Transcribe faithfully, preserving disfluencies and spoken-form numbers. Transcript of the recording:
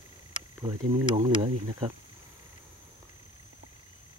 เผื่อจะมีหลงเหลืออีกนะครับ